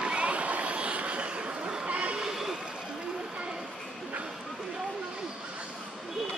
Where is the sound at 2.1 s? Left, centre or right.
Centre.